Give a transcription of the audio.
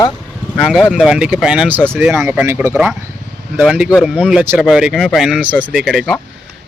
நாங்கள் இந்த வண்டிக்கு ஃபைனான்ஸ் வசதியை நாங்கள் பண்ணி கொடுக்குறோம். இந்த வண்டிக்கு ஒரு 3 லட்ச ரூபாய் வரைக்குமே ஃபைனான்ஸ் வசதி கிடைக்கும்.